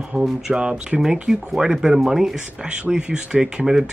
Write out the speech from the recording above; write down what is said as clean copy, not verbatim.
Home jobs can make you quite a bit of money, especially if you stay committed.